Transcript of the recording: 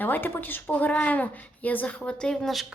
Давайте поки що пограємо. Я захватив наш.